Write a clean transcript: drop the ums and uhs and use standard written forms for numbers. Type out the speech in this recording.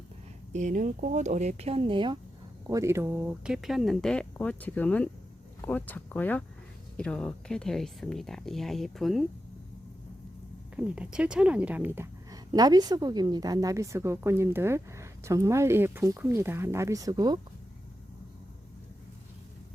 얘는 꽃 오래 피었네요. 꽃 이렇게 피었는데 꽃 지금은 꽃 졌고요. 이렇게 되어 있습니다. 이 아이 분 큽니다. 7,000원이랍니다. 나비수국입니다. 나비수국 꽃님들 정말 예, 분 큽니다. 나비수국.